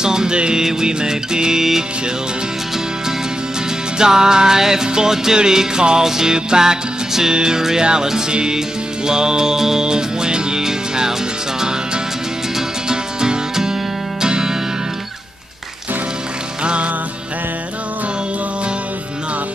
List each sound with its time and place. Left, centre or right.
0.0 s music: centre
4.0 s music: centre
12.5 s music: centre
16.6 s music: right